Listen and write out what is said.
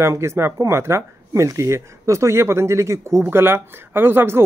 की इसमें आपको मात्रा मिलती है। दोस्तों ये पतंजलि की खूब कला। अगर दोस्तों आप इसका